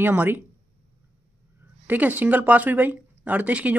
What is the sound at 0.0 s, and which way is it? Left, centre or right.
Speech, right.